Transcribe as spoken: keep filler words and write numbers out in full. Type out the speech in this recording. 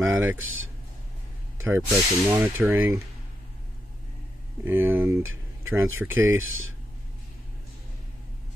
Telematics, tire pressure monitoring, and transfer case.